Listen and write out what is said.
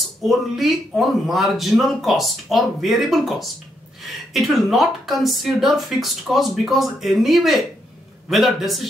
Only on marginal cost or variable cost. It will not consider fixed cost because anyway, whether decision